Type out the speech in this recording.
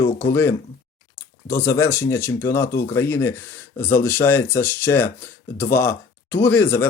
Коли до завершення чемпіонату України залишається ще два тури.